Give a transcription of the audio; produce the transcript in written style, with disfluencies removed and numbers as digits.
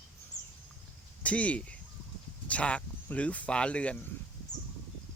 ที่ ฉากหรือฝาเรือน